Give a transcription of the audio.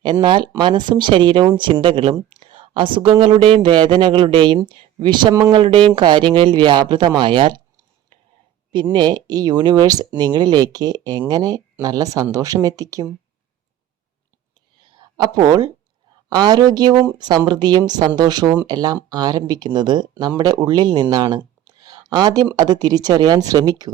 എന്നാൽ മനസ്സും ശരീരവും ചിന്തകളും അസുഖങ്ങളുടെയും വേദനകളുടെയും വിഷമങ്ങളുടെയും കാര്യങ്ങളിൽ വ്യാപൃതമായാൽ പിന്നെ ഈ യൂണിവേഴ്സ് നിങ്ങളിലേക്ക് എങ്ങനെ നല്ല സന്തോഷം എത്തിക്കും? അപ്പോൾ ആരോഗ്യവും സമൃദ്ധിയും സന്തോഷവും എല്ലാം ആരംഭിക്കുന്നത് നമ്മുടെ ഉള്ളിൽ നിന്നാണ്. ആദ്യം അത് തിരിച്ചറിയാൻ ശ്രമിക്കുക.